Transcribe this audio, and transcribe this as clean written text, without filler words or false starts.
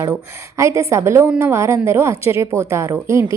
అయితే సభలో ఉన్న వారందరూ ఆశ్చర్యపోతారు. ఏంటి?